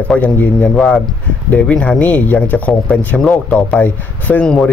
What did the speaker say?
ก็ยังยืนยันว่าเดวินฮานี่ยังจะคงเป็นแชมป์โลกต่อไป ซึ่งโมริ